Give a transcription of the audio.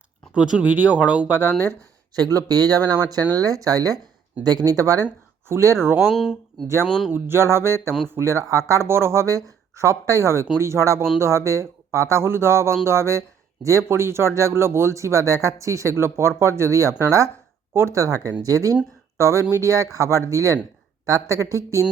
প্রচুর ভিডিও ঘরোয়া উপাদানের, সেগুলো পেয়ে যাবেন আমার চ্যানেলে, চাইলে দেখে নিতে পারেন। ফুলের রং যেমন উজ্জ্বল হবে, তেমন ফুলের আকার বড় হবে, সবটাই হবে, কুঁড়ি ঝরা বন্ধ হবে, পাতা হলুদ হওয়া বন্ধ হবে। যে পরিচর্যাগুলো বলছি বা দেখাচ্ছি সেগুলো পরপর যদি আপনারা করতে থাকেন, যেদিন টবের মিডিয়ায় খাবার দিলেন তার থেকে ঠিক 3